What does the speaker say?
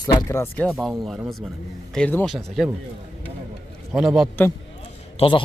Sizlar kraska ballonlarimiz mana. Qayerda mashinasi aka bu? Xonobodda. Toza.